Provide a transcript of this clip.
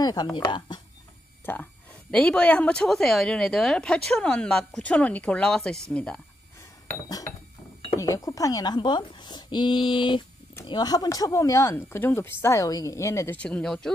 갑니다. 자, 네이버에 한번 쳐보세요. 이런 애들 8,000원 막 9,000원 이렇게 올라와서 있습니다. 이게 쿠팡에나 한번 이 화분 쳐보면 그 정도 비싸요. 얘네들 지금 요 쭉.